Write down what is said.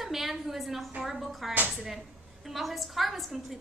A man who was in a horrible car accident, and while his car was completely